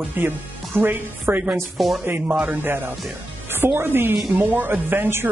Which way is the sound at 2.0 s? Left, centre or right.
Right.